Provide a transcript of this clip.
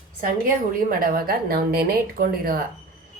ಸಂಡಿಗೆ ಹುಳಿ ಮಾಡೋವಾಗ ನಾವು ನೆನೆ ಇಟ್ಕೊಂಡಿರೋ.